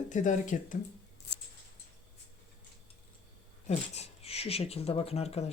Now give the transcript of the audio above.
Tedarik ettim. Evet, şu şekilde bakın arkadaşlar.